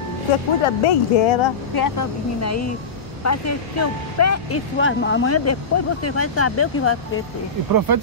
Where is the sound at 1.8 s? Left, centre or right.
Left.